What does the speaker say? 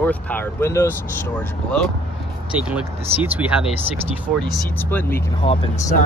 North powered windows, storage below. Taking a look at the seats, we have a 60-40 seat split and we can hop inside.